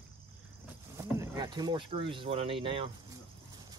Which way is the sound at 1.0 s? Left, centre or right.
Centre.